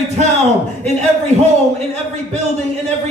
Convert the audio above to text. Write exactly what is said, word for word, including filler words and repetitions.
Town, in every home, in every building, in every